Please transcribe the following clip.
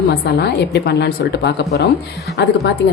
மசாலா எப்படி பண்ணலான்னு சொல்லிட்டு பார்க்க போகிறோம். அதுக்கு பார்த்தீங்கன்னா